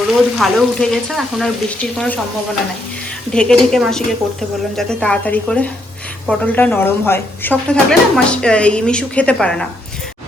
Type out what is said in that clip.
রোদ ভালো উঠে গেছে, এখন আর বৃষ্টির কোনো সম্ভাবনা নাই। ঢেকে ঢেকে মাসিকে করতে বললাম যাতে তাড়াতাড়ি করে পটলটা নরম হয়। শক্ত থাকলে না এই মিশু খেতে পারে না।